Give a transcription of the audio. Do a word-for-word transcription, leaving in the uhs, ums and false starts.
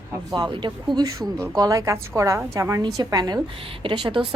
Wow, এটা খুবই সুন্দর, গলায় কাজ করা, জামার নিচে প্যানেল, এটার সাথেও।